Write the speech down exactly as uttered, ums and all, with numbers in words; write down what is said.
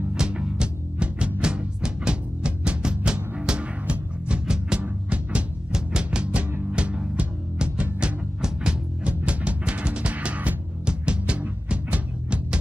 (no speech)